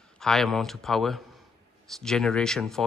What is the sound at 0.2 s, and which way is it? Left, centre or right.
A man's voice, centre.